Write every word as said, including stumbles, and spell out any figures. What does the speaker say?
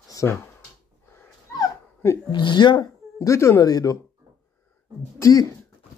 So. Ja, doe to naredil? Ti.